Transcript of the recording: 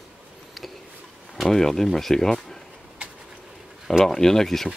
Regardez-moi ces grappes. Alors, il y en a qui sont